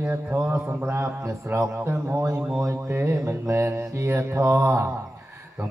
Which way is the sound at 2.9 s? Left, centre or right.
Right.